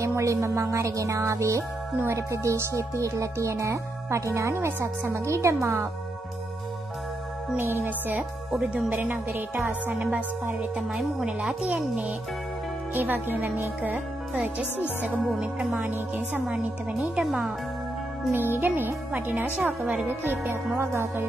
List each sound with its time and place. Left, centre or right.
0.0 s speech: right
7.8 s speech: centre
11.0 s speech: centre
15.3 s speech: centre
15.8 s speech: right
17.1 s speech: centre
18.3 s speech: right